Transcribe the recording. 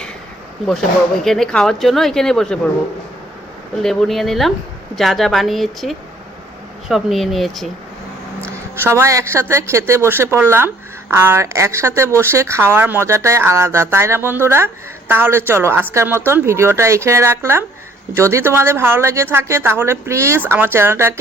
বসে পড়বো এখানে খাওয়ার জন্য, এখানে বসে পড়বো। লেবু নিয়ে নিলাম, যা যা বানিয়েছি সব নিয়ে নিয়েছি। সবাই একসাথে খেতে বসে পড়লাম, আর একসাথে বসে খাওয়ার মজাটাই আলাদা, তাই না বন্ধুরা? তাহলে চলো আজকের মতন ভিডিওটা এখানে রাখলাম। যদি তোমাদের ভালো লেগে থাকে তাহলে প্লিজ আমার চ্যানেলটাকে।